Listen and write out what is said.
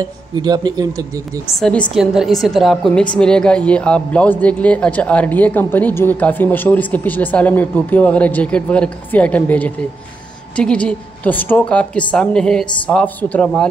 Video आपने and तक देख देख सब इसके अंदर इसी तरह आपको मिक्स मिलेगा। ये आप ब्लाउज़ देख ले। अच्छा, RDA company जो कि काफ़ी मशहूर, इसके पिछले साल हमने टोपी वगैरह, जैकेट वगैरह काफ़ी आइटम भेजे थे, ठीक है जी। तो स्टॉक आपके सामने है, साफ़ सुथरा माल।